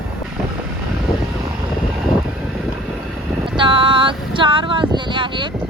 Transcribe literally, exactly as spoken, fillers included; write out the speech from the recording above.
आता चार वाजलेले आहेत.